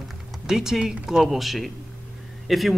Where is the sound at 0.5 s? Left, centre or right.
Centre.